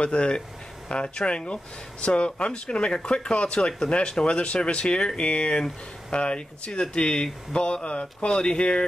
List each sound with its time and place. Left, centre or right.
0.0 s speech: left